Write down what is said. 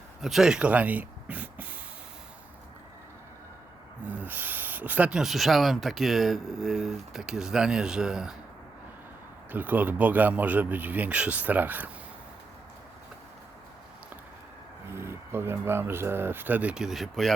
No cześć, kochani. Ostatnio słyszałem takie zdanie, że tylko od Boga może być większy strach. I powiem wam, że wtedy, kiedy się pojawi